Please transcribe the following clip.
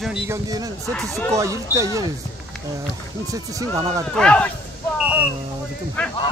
이 경기는 세트 스코어 1대1 한 세트씩 남아갖고 지금.